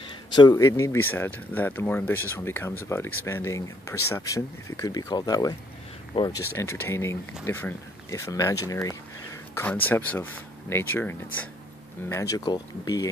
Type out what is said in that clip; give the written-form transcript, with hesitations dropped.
So it need be said that the more ambitious one becomes about expanding perception, if it could be called that way, or just entertaining different, if imaginary, concepts of nature and its magical being.